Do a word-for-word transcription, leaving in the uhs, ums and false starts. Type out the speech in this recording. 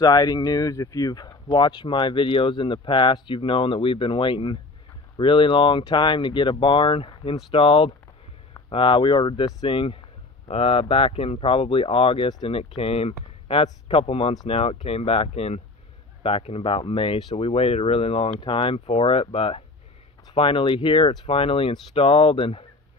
Exciting news. If you've watched my videos in the past, you've known that we've been waiting really long time to get a barn installed. Uh, we ordered this thing uh, back in probably August, and it came, that's a couple months now. It came back in back in about May, so we waited a really long time for it, but it's finally here. It's finally installed, and